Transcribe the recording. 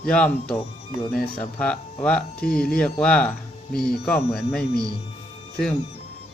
ย่อมตกอยู่ในสภาวะที่เรียกว่ามีก็เหมือนไม่มี ซึ่ง